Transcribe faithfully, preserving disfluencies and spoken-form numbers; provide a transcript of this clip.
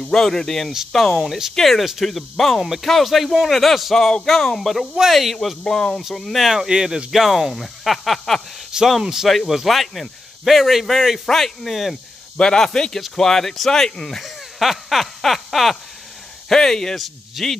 Wrote it in stone. It scared us to the bone because they wanted us all gone, but away it was blown, so now it is gone. Some say it was lightning, very, very frightening, but I think it's quite exciting. Hey, it's G.